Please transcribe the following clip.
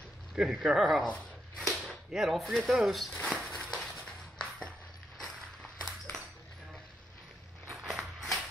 Good girl. Yeah, don't forget those.